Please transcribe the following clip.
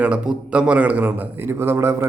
പുത്തൻ പോലെ കിടക്കണുണ്ട്. ഇനിയിപ്പോൾ നമ്മുടെ.